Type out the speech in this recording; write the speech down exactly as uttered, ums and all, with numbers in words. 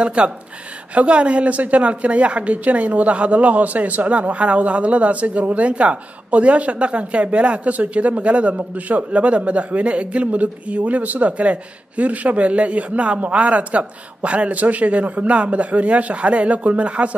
Dalka. Xogahan heleysa janaalkan ayaa xaqiijinaya in wadahadallo hoose ay socdaan, waxaana wadahadaladaasi garwadeenka odayaasha dhaqanka ee beelaha kasoo jeeda magaalada Muqdisho, labada madaxweyne ee Galmudug iyo weliba sidoo kale Hirshabeelle iyo xubnaha mucaaradka. Waxaana lasoo sheegay in xubnaha madaxweyneyaasha xale ay la kulmeen Xasan.